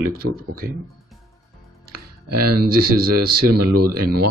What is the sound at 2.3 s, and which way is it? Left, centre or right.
Speech, right.